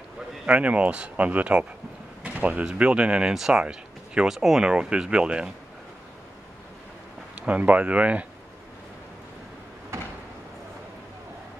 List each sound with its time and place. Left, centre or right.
0.5 s speech: centre
7.3 s speech: centre
9.9 s a sound: right